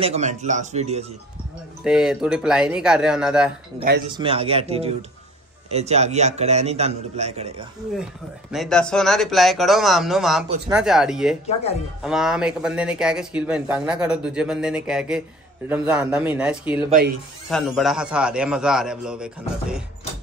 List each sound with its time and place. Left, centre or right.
0.0 s a man's voice: centre
1.9 s a man's voice: centre
4.1 s a man's voice: centre
7.9 s a man's voice: centre